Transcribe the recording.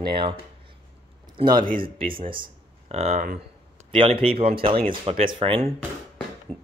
Now. None of his business. The only people I'm telling is my best friend.